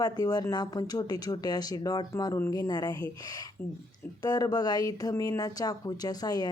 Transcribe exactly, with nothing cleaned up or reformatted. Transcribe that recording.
पातीवर ना आपण छोटे छोटे असे डॉट मारून घेणार आहे. तर बघा, इथं मी ना चाकूच्या साहाय्याने.